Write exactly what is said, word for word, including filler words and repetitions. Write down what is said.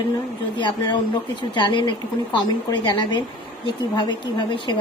যদি আপনারা অন্য কিছু জানেন, একটুখানি কমেন্ট করে জানাবেন যে কিভাবে কিভাবে সেবা।